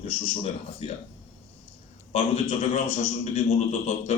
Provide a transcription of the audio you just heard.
শোষণের হাতিয়ার। পার্বত্য চট্টগ্রাম শাসনবিধি মূলত তৎকালীন।